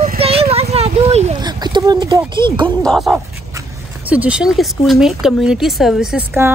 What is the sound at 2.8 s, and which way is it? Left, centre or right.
Speech, centre.